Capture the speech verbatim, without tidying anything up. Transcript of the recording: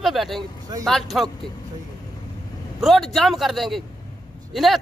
पे बैठेंगे, ताल ठोक के रोड जाम कर देंगे इन्हें।